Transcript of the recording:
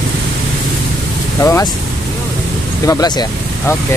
Berapa Mas? 15 ya? Oke.